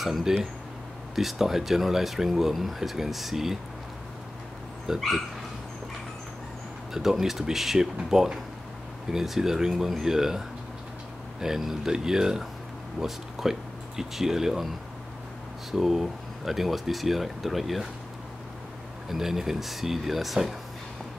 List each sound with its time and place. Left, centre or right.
0.0 s speech: centre
4.9 s speech: centre
6.9 s speech: centre
15.7 s speech: centre
19.0 s speech: centre